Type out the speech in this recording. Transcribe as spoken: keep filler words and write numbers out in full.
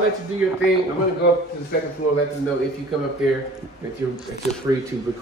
Let you do your thing. I'm gonna go up to the second floor, let them know if you come up there that you're, that you're free to record.